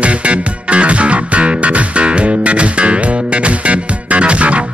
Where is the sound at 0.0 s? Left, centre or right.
Right.